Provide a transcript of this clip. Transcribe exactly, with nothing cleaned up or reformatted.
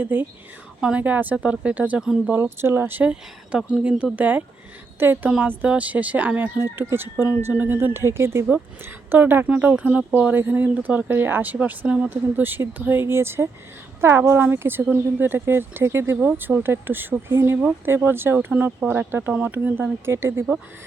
দিই। অনেকে আছে তরকারিটা যখন বলক চলে আসে তখন কিন্তু দেয়। তো এই তো মাছ দেওয়া শেষে আমি এখন একটু কিছুক্ষণের জন্য কিন্তু ঢেকে দিব। তো ঢাকনাটা উঠানোর পর এখানে কিন্তু তরকারি আশি পার্সেন্টের মতো কিন্তু সিদ্ধ হয়ে গিয়েছে। তা আবার আমি কিছুক্ষণ কিন্তু এটাকে ঢেকে দিব, ঝোলটা একটু শুকিয়ে নিব। তো এই পর্যায়ে উঠানোর পর একটা টমেটো কিন্তু আমি কেটে দিব।